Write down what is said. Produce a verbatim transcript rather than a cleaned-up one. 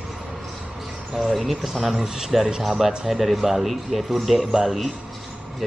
Uh, ini pesanan khusus dari sahabat saya dari Bali, yaitu Dek Bali.